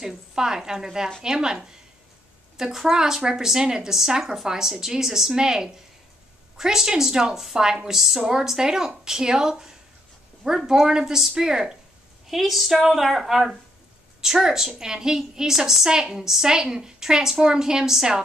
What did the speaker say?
To fight under that emblem. The cross represented the sacrifice that Jesus made. Christians don't fight with swords. They don't kill. We're born of the Spirit. He stole our church, and he's of Satan. Satan transformed himself.